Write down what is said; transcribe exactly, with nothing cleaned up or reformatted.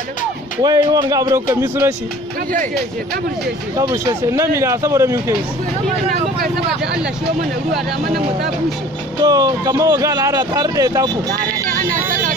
Wai wanga abu da kuka mi sunan shi? Kabur sheshe. Kabur sheshe na mina saboda mi kuke yi? Ina muka saboda Allah shi mana ruwa da mana mu ta bushe. To kamar waga al'ada ta rade ta ku. Tare da ana saka.